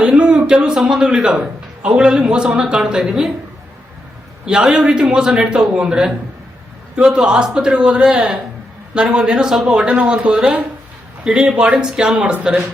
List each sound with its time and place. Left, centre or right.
0.0 s a man's voice: centre
4.4 s a man's voice: centre